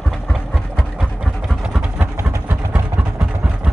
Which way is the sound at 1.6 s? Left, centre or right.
Centre.